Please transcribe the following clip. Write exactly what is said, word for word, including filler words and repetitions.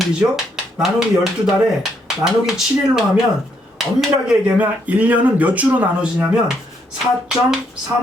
일이죠. 나누기 열두 달에 나누기 칠 일로 하면 엄밀하게 얘기하면 일 년은 몇 주로 나눠지냐면 사 점 삼.